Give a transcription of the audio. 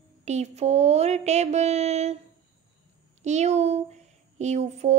T for table. U, U for